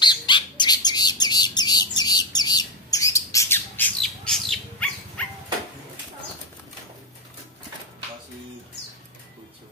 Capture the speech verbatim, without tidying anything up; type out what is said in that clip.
Kasih.